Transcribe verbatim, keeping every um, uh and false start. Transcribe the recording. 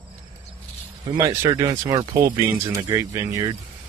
We might start doing some more pole beans in the Great Vineyard.